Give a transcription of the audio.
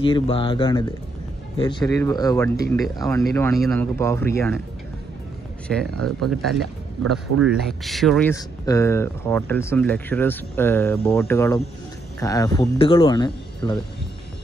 ഈ ഒരു ഭാഗമാണിത്. ഒരു ചെറിയൊരു വണ്ടിയുണ്ട്. ആ വണ്ടിയിൽ വേണമെങ്കിൽ നമുക്ക് പോകാൻ ഫ്രീ ആണ്. പക്ഷേ അതിപ്പോൾ കിട്ടാനില്ല. ഇവിടെ ഫുൾ ലക്ഷറീസ് ഹോട്ടൽസും ലക്ഷറീസ് ബോട്ടുകളും ഫുഡുകളുമാണ് ഉള്ളത്.